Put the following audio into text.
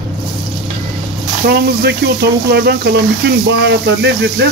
Tavamızdaki o tavuklardan kalan bütün baharatlar, lezzetler.